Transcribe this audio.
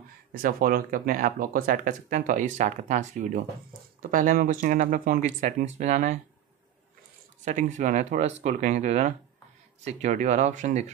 इसे फॉलो करके अपने ऐप लॉक को सेट कर सकते हैं। तो आइए स्टार्ट करते हैं आज की वीडियो। तो पहले हमें कुछ नहीं करना, अपने फ़ोन की सेटिंग्स पे जाना है। सेटिंग्स पे जाना है, थोड़ा स्क्रॉल करेंगे तो इधर सिक्योरिटी वाला ऑप्शन दिख